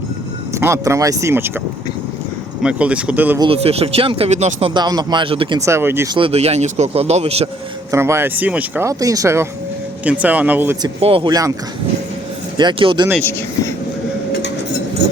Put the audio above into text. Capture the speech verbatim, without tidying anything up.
О, трамвай Сімочка. Ми колись ходили вулицею Шевченка відносно давно, майже до кінцевої дійшли до Янівського кладовища, трамвая Сімочка, а то інша його кінцева на вулиці Погулянка, як і одинички.